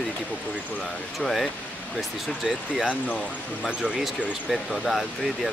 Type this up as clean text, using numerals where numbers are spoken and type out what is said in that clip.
Di tipo curricolare, cioè questi soggetti hanno un maggior rischio rispetto ad altri di